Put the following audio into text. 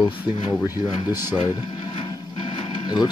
Thing over here on this side. It looks